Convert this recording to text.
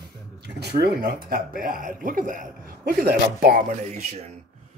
It's really not that bad. Look at that. Look at that abomination.